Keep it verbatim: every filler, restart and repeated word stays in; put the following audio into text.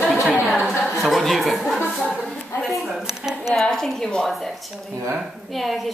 Between them. So what do you think? I think, yeah, I think he was actually. Yeah? Yeah, he.